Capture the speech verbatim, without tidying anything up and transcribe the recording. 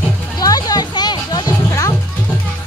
जोर जोर से, जोर जोर से सुनाओ।